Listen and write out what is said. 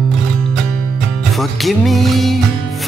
Forgive me.